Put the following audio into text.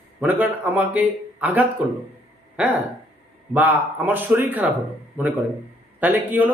মনে করেন আমাকে আঘাত করলো, হ্যাঁ, বা আমার শরীর খারাপ হলো মনে করেন, তাহলে কি হলো?